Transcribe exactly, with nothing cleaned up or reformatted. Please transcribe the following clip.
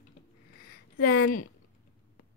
Then